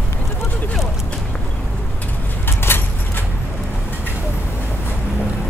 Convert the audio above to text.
めっちゃ風強い。